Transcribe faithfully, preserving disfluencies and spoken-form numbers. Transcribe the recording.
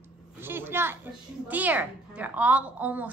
She's not, dear, they're all almost.